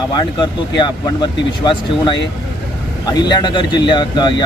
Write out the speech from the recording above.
आवाहन करतो की आपणवरती विश्वास ठेवू नये. अहिल्यानगर जिल्ह्यात या.